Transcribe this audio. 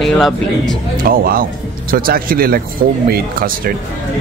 Vanilla beans. Oh wow. So it's actually like homemade custard.